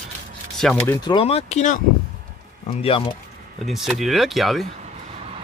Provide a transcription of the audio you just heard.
Siamo dentro la macchina, andiamo ad inserire la chiave.